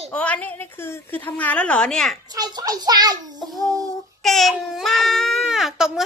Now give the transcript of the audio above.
โอ้อันนี้นี่คือทำงานแล้วเหรอเนี่ย ใช่ใช่ใช่ โอ้โหเก่งมากตบมือ